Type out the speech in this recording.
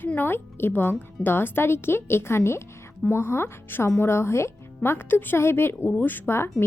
9 এবং 10 তারিখে এখানে মহা সমারোহে মাকতুব সাহেবের উরুস বা।